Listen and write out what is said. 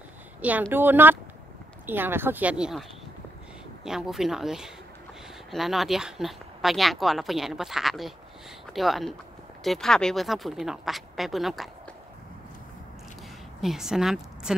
อีหยัง do not อีหยังล่ะ เขาเขียนอีหยังล่ะ อีหยังบ่พี่น้องเอ้ย แล้วเนาะ เดี๋ยวนะ ไปย่างก่อนแล้วพ่อใหญ่น่ะบ่ถ่าเลย เดี๋ยวอันจะพาไปเบิ่งทางพุ้นพี่น้อง ไปเบิ่งนำกัน นี่สนาม